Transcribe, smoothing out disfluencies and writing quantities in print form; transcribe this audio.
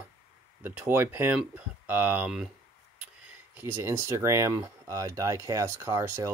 The Toy Pimp. He's an Instagram diecast car sales.